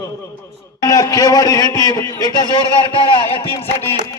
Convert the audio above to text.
केवाडी ही team, एकदा जोरदार टाळ्या या टीम साठी.